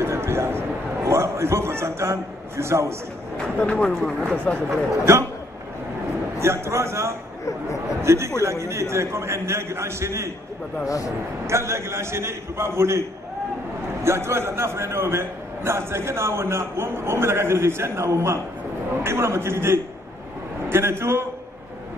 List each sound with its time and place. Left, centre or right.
0.0 s a sound: right
3.5 s speech: centre
4.6 s a man's voice: right
6.4 s a man's voice: right
11.4 s a man's voice: right
14.0 s a man's voice: right